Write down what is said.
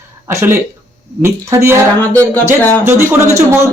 আসলে মিথ্যা দিয়ে আর আমাদের যে যদি কোনো কিছু।